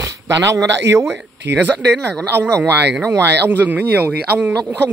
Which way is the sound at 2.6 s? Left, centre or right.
Right.